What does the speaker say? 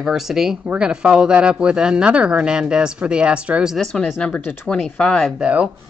Diversity. We're going to follow that up with another Hernandez for the Astros. This one is numbered to 25, though.